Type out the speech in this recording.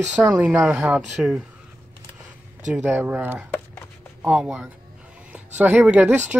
Certainly know how to do their artwork. So here we go. This